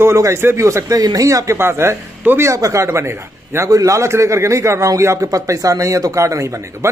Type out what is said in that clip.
लोग ऐसे भी हो सकते हैं कि नहीं आपके पास है तो भी आपका कार्ड बनेगा। यहाँ कोई लालच लेकर के नहीं कर रहा हूँ कि आपके पास पैसा नहीं है तो कार्ड नहीं बनेगा।